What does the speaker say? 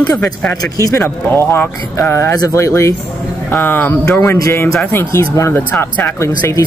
Fitzpatrick, he's been a ball hawk as of lately. Derwin James, I think he's one of the top tackling safeties.